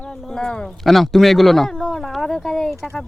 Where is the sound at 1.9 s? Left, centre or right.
Centre.